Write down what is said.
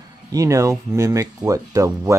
You know, mimic what the